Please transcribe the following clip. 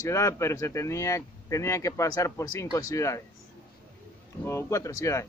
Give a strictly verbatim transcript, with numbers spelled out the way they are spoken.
Ciudad, pero se tenía, tenía que pasar por cinco ciudades o cuatro ciudades.